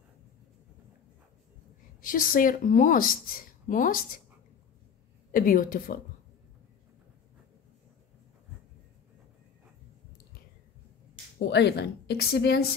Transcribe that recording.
شو تصير؟ Most most beautiful. وأيضا expensive.